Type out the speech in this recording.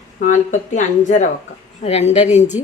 45.5 വെക്കാം. 2.5 ഇഞ്ച്.